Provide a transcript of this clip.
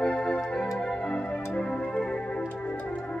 (no speech)